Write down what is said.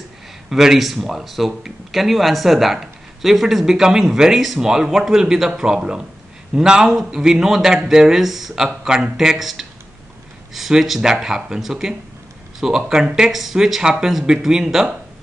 very small. So can you answer that? So if it is becoming very small, what will be the problem? Now we know that there is a context switch that happens. Okay, so a context switch happens between the